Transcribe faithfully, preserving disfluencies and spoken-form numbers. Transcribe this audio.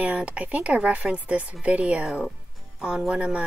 And I think I referenced this video on one of my